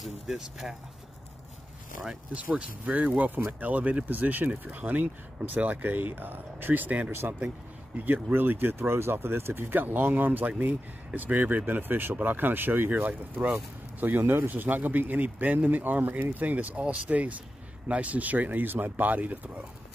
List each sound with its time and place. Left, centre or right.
0.3 s speech: centre
2.3 s speech: right
7.1 s speech: right
8.0 s speech: right